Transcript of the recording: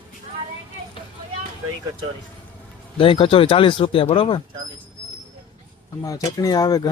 દહીં કચોરી. દહીં કચોરી 40 રૂપિયા, બરોબર? 40. આમાં ચટણી આવે.